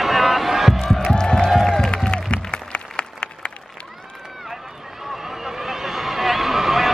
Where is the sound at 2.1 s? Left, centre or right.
Left.